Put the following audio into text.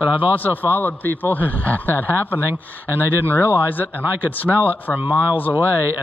But I've also followed people who had that happening and they didn't realize it, and I could smell it from miles away.